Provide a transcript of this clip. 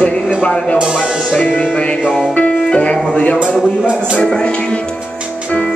Anybody that would like to say anything on behalf of the young lady, would you like to say thank you?